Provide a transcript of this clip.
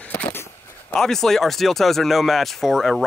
Obviously, our steel toes are no match for a